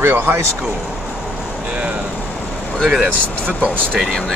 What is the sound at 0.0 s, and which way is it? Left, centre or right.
Speech, right.